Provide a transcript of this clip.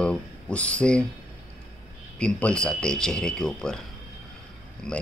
उससे पिंपल्स आते हैं चेहरे के ऊपर।